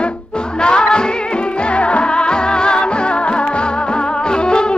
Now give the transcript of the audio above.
Na Liliana.